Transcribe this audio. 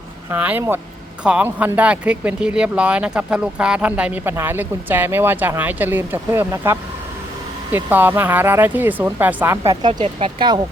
หายหมดของ Honda Click เป็นที่เรียบร้อยนะครับ ถ้าลูกค้าท่านใดมีปัญหาเรื่องกุญแจไม่ว่าจะหายจะลืมจะเพิ่มนะครับ ติดต่อมาหาเราได้ที่ 08389789